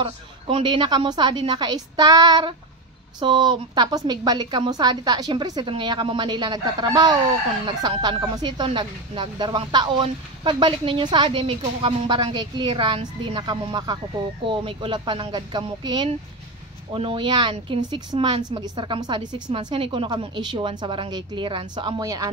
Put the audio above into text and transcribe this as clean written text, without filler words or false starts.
Kung di na kamo sadi naka-istar, so, tapos migbalik kamo sadi, ta siyempre, siton ngaya kamo Manila nagtatrabaho, kung nagsarong taon kamo siton, nagdarwang taon, pagbalik ninyo sadi, migkuko kamong barangay clearance, di na kamo makakukuko, mig-ulat pa nanggad kamo kin uno yan, kin 6 months, mag-istar kamo sadi 6 months, ngani kuno kamong issuean sa barangay clearance. So, amo yan.